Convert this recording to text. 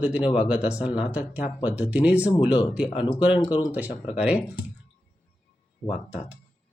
पद्धतीने वागत असाल ना, तर त्या पद्धतीनेच मुलं ते अनुकरण करून तशा प्रकारे वागतात.